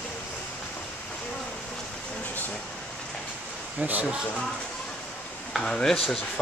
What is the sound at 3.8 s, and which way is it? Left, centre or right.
Speech, right.